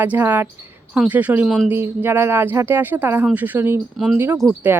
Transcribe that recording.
রাজহাট, হংসেশ্বরী মন্দির, যারা রাজহাটে আসে তারা হংসেশ্বরী মন্দিরও ঘুরতে আসে।